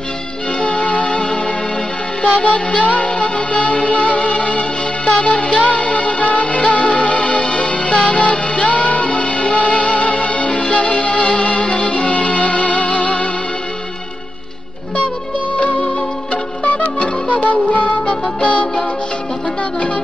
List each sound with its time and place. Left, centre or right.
0.6 s music: left
2.2 s music: left
16.6 s music: left